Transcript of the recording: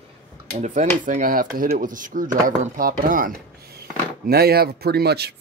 And if anything, I have to hit it with a screwdriver and pop it on. Now you have a pretty much